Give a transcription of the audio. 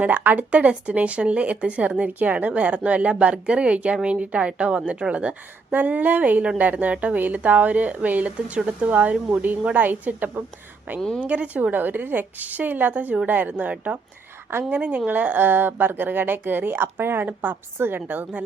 ഞങ്ങളുടെ അടുത്ത ഡെസ്റ്റിനേഷനിൽ എത്തിച്ചേർന്നിരിക്കുകയാണ്. വേറൊന്നുമല്ല, ബർഗർ കഴിക്കാൻ വേണ്ടിയിട്ടായിട്ടോ വന്നിട്ടുള്ളത്. നല്ല വെയിലുണ്ടായിരുന്നു കേട്ടോ. വെയിലത്ത് ആ ഒരു വെയിലത്തും ചുടത്തും ആ ഒരു മുടിയും കൂടെ അയച്ചിട്ടപ്പം ഭയങ്കര ചൂട്, ഒരു രക്ഷയില്ലാത്ത ചൂടായിരുന്നു കേട്ടോ. അങ്ങനെ ഞങ്ങൾ ബർഗർ കടയിൽ കയറി. അപ്പോഴാണ് പപ്സ് കണ്ടത്. നല്ല